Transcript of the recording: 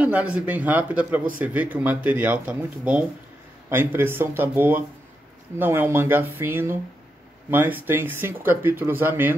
Análise bem rápida para você ver que o material está muito bom, a impressão está boa, não é um mangá fino, mas tem 5 capítulos a menos.